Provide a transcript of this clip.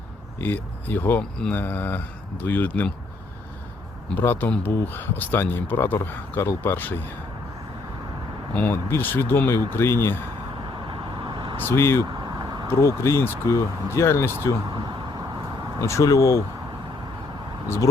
І його двоюрідним братом був останній імператор Карл І. От, більш відомий в Україні своєю проукраїнською діяльністю, очолював